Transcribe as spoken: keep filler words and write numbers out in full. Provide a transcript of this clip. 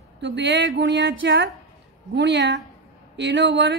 તો બે ગુણ્યા ચાર ગુણ્યા એનો વર્ગ.